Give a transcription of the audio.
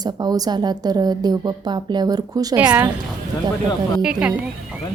पाऊस आला तर देवबाप्पा आपल्यावर खुश असतात. त्या प्रकारे इथे.